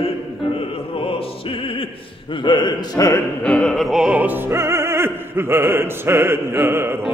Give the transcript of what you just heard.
Sì, le insegnerò, sì, le insegnerò.